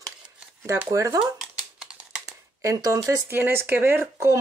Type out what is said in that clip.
¿De acuerdo? Entonces tienes que ver cómo.